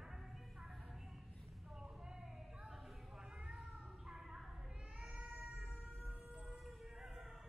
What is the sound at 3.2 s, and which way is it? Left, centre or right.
Cat, centre.